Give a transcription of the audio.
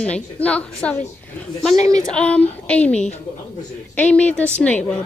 No, sorry. My name is Amy. Amy the Snake World.